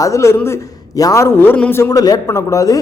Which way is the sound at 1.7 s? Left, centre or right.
Left.